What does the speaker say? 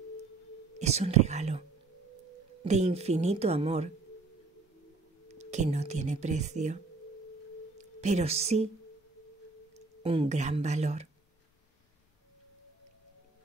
Es un regalo de infinito amor que no tiene precio, pero sí un gran valor.